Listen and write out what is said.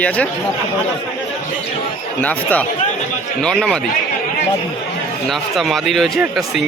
কি আছে? নাফতা নর না মাদি? নাফতা মাদি রয়েছে একটা।